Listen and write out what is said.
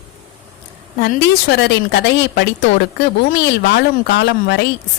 நந்தீஸ்வரரின் கதையை படித்தோருக்கு பூமியில் வாழும் காலம் வரை